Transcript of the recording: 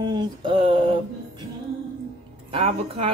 Of avocado.